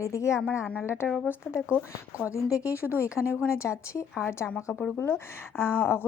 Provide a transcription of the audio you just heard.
এদিকে আমার আনালাটার অবস্থা দেখো, কদিন থেকেই শুধু এখানে ওখানে যাচ্ছি আর জামা কাপড়গুলো।